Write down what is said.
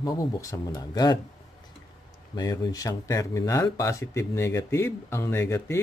Mabubuksan mo na agad. Mayroon siyang terminal, positive, negative. Ang negative,